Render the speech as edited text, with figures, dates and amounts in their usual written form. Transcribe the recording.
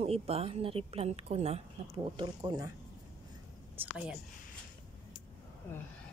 Yung iba, na-replant ko na, naputol ko na. Saka yan.